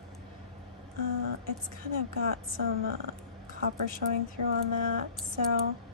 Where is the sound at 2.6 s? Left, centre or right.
Right.